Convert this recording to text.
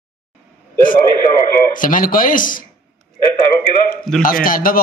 إيه سامعك آه. سامعني كويس؟ افتح الباب كده. دول كام؟ افتح الباب.